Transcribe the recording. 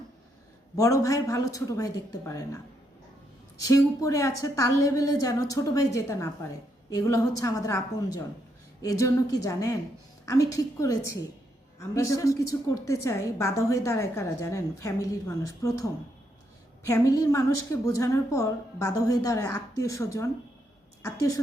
বড় ভাইয়ের ভালো ছোট ভাই দেখতে পারে না, সে উপরে আছে তার লেভেলে যেন ছোট ভাই যেতে না পারে। এগুলো হচ্ছে আমাদের আপনজন। এজন্য কি জানেন, আমি ঠিক করেছি, আমরা যখন কিছু করতে চাই বাধা হয়ে দাঁড়ায় কারা জানেন? ফ্যামিলির মানুষ। প্রথম ফ্যামিলির মানুষকে বোঝানোর পর বাধা হয়ে দাঁড়ায় আত্মীয় স্বজন। আত্মীয়।